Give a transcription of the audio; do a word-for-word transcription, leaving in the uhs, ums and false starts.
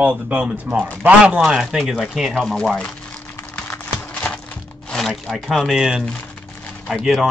All of the Bowman tomorrow. Bottom line, I think, is I can't help my wife. And I, I come in, I get on.